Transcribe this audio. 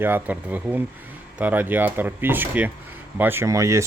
Радіатор двигун та радіатор пічки. Бачимо, є.